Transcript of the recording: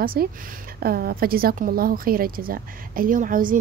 فجزاكم الله خير الجزاء. اليوم عاوزين.